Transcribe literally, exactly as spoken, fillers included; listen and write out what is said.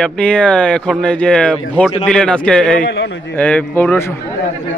আপনি এখন এই যে ভোট দিলেন আজকে এই পৌরসভা।